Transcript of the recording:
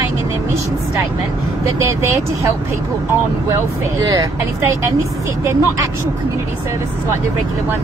In their mission statement that they're there to help people on welfare. Yeah. And this is it, they're not actual community services like the regular ones.